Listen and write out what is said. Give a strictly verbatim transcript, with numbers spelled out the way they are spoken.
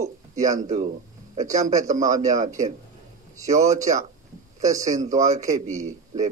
ရန်သူအကြမ်းဖက်သမားများအဖြစ်ရောကျသက်စင်သွားခဲ့ပြီလေ။